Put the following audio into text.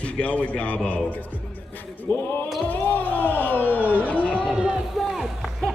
Going, Gabo. Whoa! What was that?